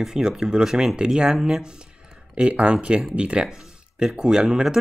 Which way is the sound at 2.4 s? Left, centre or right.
Right.